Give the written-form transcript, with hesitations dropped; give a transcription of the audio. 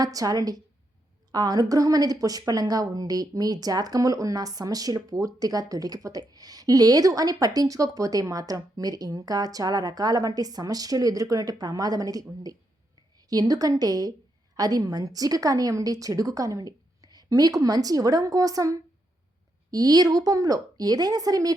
చాలండి, ఆ అనుగ్రహం అనేది పుష్కలంగా ఉండి మీ జాతకములు ఉన్న సమస్యలు పూర్తిగా తొలగిపోతాయి. లేదు అని పట్టించుకోకపోతే మాత్రం మీరు ఇంకా చాలా రకాల వంటి సమస్యలు ఎదుర్కొనే ప్రమాదం అనేది ఉంది. ఎందుకంటే అది మంచికి కానివ్వండి, చెడుకు కానివ్వండి, మీకు మంచి ఇవ్వడం కోసం ఈ రూపంలో ఏదైనా సరే మీకు.